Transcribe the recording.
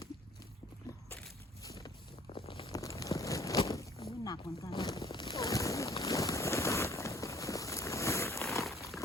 อุ๊ย หนักเหมือนกันนะ